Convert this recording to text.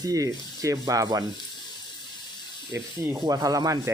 เชฟบาบอล FC ครัวทรมานใจ